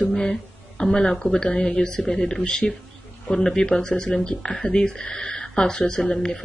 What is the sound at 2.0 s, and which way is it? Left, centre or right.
Speech, centre.